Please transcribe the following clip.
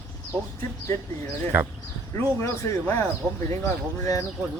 67 ปีแล้วเนี่ย ครับ ลูกเราซื้อมาผมเป็นเด็กน้อยผมแลนคน